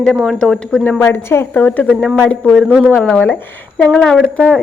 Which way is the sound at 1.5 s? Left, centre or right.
Left.